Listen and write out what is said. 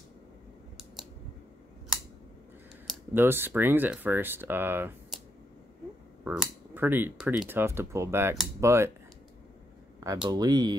Those springs at first were pretty tough to pull back, but I believe.